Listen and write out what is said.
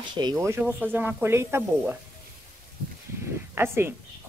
Achei. Hoje eu vou fazer uma colheita boa. Assim,